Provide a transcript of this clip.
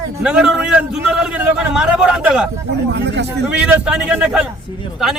नगरवरून इथं जुन्नर तालुक्याच्या लोकांना माराबर आणता का तुम्ही? इथं स्थानिकांना खाल स्थानिक.